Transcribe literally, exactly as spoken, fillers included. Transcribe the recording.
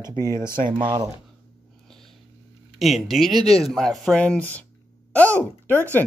To be the same model. Indeed it is, my friends. Oh, Dirksen.